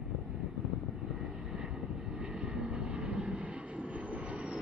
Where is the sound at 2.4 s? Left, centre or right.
Centre.